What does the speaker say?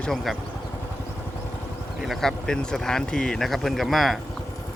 ชมครับ นี่แหละครับเป็นสถานที่นะครับเพิ่นกับมา